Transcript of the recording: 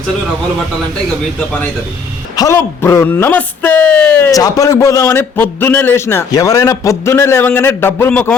రవ్వలు పట్టాలంటే ఇక వీటితో పని అవుతుంది. హలో బ్రో, నమస్తే. చేపలకు పోదామని పొద్దున్నే లేచిన. ఎవరైనా పొద్దున్నే లేవంగానే డబ్బులు ముఖం.